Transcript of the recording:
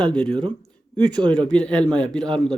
Veriyorum. 3 euro bir elmaya, bir armuda.